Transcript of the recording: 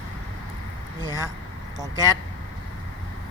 นี่ฮะของแก๊ส